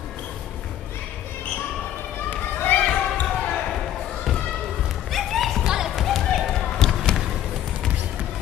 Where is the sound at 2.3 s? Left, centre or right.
Left.